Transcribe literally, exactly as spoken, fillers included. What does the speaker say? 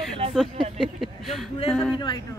जो जुड़े सब इनवाइट हो।